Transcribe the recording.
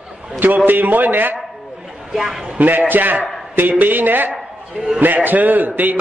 ជួបទី1 អ្នកចាស់ ទី2 អ្នកឈឺ ទី